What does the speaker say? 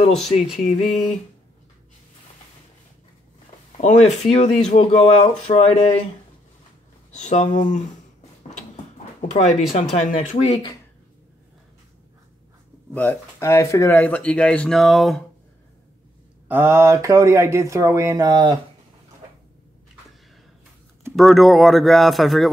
Little CTV. Only a few of these will go out Friday. Some of them will probably be sometime next week. But I figured I'd let you guys know. Cody, I did throw in a Brodeur autograph. I forget